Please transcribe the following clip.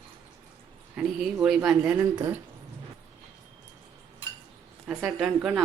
आणि ही गोळी बांधल्यानंतर असा टणकण.